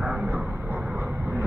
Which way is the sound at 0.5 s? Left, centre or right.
Right.